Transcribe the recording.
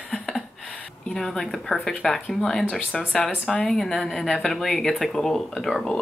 You know, like the perfect vacuum lines are so satisfying, and then inevitably it gets like little adorable